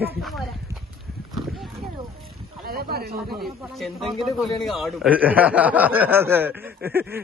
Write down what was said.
എന്തെങ്കിലും കൊല്ലിയാണെങ്കിൽ ആടും. അതെ.